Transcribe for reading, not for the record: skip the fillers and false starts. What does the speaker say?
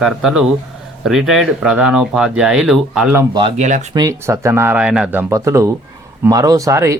కర్తలు retired ప్రధానోపాధ్యాయులు అల్లం భాగ్యలక్ష్మి సత్యనారాయణ దంపతులు మరోసారి.